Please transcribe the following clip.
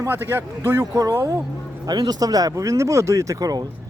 Знімати, як дою корову, а він доставляє, бо він не буде доїти корову.